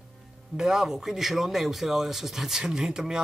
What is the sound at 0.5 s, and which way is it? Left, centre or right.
Speech, centre.